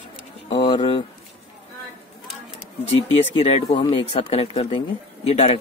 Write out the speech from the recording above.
और जीपीएस की रेड को हम एक साथ कनेक्ट कर देंगे, ये डायरेक्ट।